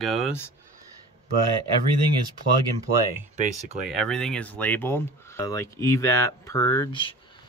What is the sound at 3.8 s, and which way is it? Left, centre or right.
Speech, centre.